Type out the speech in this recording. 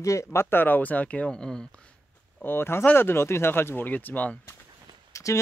이게 맞다라고 생각해요. 당사자들은 어떻게 생각할지 모르겠지만 지금.